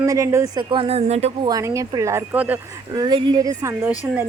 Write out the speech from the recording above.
1-2 ദിവസമൊക്കെ വന്ന് നിന്നിട്ട് പോവുകയാണെങ്കിൽ പിള്ളേർക്കും അത് വലിയൊരു സന്തോഷം തന്നെ.